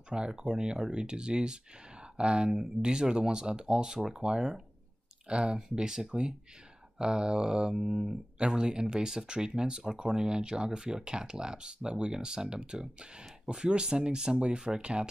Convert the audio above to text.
Prior coronary artery disease, and these are the ones that also require basically early invasive treatments or coronary angiography or cath labs that we're going to send them to. If you're sending somebody for a cath